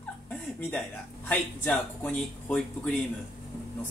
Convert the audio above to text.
みたいな。はい、じゃあここにホイップクリーム。